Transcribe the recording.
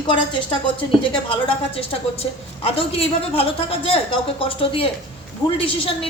করার চেষ্টা করছে, নিজেকে ভালো রাখার চেষ্টা করছে। আদৌ কি এইভাবে ভালো থাকা যায় কাউকে কষ্ট দিয়ে? ভুল ডিসিশন।